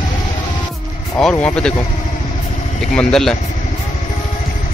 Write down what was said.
और वहाँ पे देखो एक मंदिर है।